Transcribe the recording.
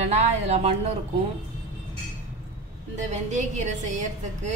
இல்லைன்னா இதில் மண் இருக்கும். இந்த வெந்தயக்கீரை செய்யறதுக்கு.